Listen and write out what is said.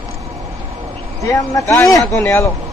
તેમ નથી. કાંઈ વાંધો નહીં, હાલો.